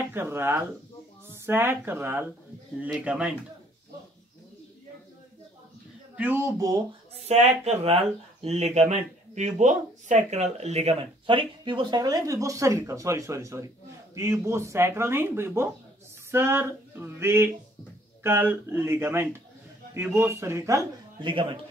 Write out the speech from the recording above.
Sacral ligament, pubosacral ligament, pubosacral ligament, sorry pubosacral नहीं, pubocervical, sorry pubosacral नहीं, pubocervical ligament, pubocervical ligament.